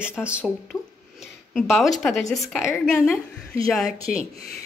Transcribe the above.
Está solto. Um balde para descarga, né? Já que